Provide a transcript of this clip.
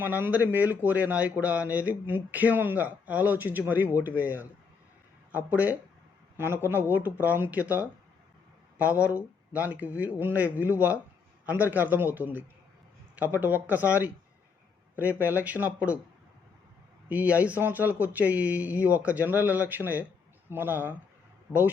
మనందరి మేలు కోరే నాయకుడా అనేది ముఖ్యంగా ఆలోచించి మరీ ఓటు వేయాలి. అప్పుడే మనకున్న ఓటు ప్రాముఖ్యత, పవరు, దానికి ఉండే విలువ అందరికీ అర్థమవుతుంది. కాబట్టి ఒక్కసారి రేపు ఎలక్షన్ అప్పుడు ఈ 5 సంవత్సరాలకు వచ్చే ఈ ఒక్క జనరల్ ఎలక్షనే మన భవిష్యత్.